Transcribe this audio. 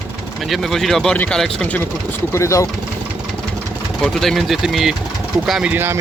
Będziemy wozili obornik, ale jak skończymy z kukurydzą, bo tutaj między tymi kółkami, linami.